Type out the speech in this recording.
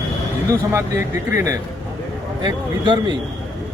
હિન્દુ સમાજની એક દીકરીને એક વિધર્મી.